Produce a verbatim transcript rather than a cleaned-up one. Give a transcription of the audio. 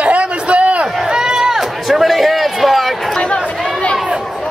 The hammer's there! Too many hands, Mark.